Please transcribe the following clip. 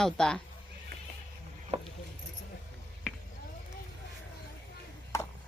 होता.